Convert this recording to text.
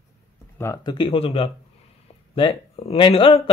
Đó, từ kỵ không dùng được. Đấy, ngày nữa.